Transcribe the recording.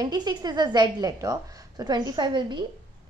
26 is a Z letter, so 25 will be